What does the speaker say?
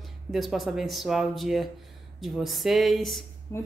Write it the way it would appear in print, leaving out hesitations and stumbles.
Deus possa abençoar o dia de vocês. Muito